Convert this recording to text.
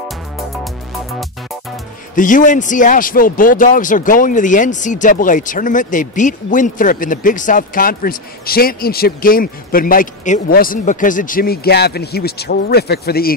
The UNC Asheville Bulldogs are going to the NCAA tournament. They beat Winthrop in the Big South Conference Championship game, but Mike, it wasn't because of Jimmy Gavin. He was terrific for the Eagles.